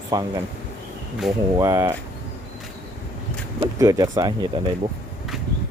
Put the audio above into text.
ฟังกัน บ่ฮู้ว่า มันเกิดจากสาเหตุอะไรบุ